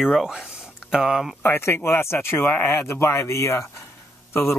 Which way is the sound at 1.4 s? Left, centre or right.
Left.